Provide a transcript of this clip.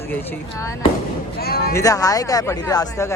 घ्यायची. हा ना. इथे हाय काय, पण इथे असतं.